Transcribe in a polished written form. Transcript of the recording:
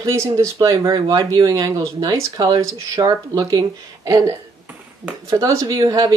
Pleasing display, very wide viewing angles, nice colors, sharp looking, and for those of you who have a